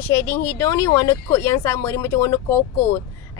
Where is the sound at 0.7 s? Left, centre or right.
Left.